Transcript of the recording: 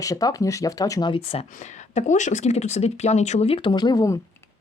Так, ніж я втрачу навіть це. Також, оскільки тут сидить п'яний чоловік, то, можливо,